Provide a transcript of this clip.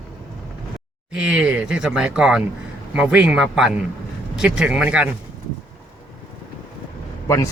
พี่ที่สมัยก่อนมาวิ่งมาปั่น คิดถึงเหมือนกัน บน